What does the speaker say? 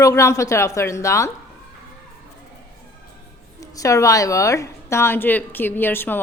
Program fotoğraflarından. Survivor. Daha önceki bir yarışma.